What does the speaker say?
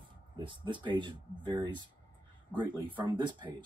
This page varies greatly from this page.